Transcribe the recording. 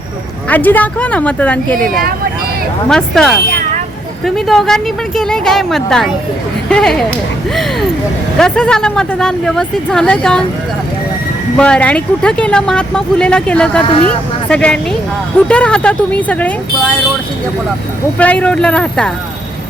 आजी, दाखवा ना मतदान केलेलं. मस्त. तुम्ही दोघांनी पण केलंय काय मतदान? कसं झालं मतदान? व्यवस्थित झालं का? बर, आणि कुठं केलं? महात्मा फुलेला केलं का तुम्ही सगळ्यांनी? कुठं राहता तुम्ही सगळे? रोड, शिंदे. उपळाई रोडला राहता.